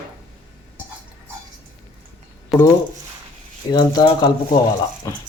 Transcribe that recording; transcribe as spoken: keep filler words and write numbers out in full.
ఇప్పుడు ఇదంతా కలుపుకోవాలా.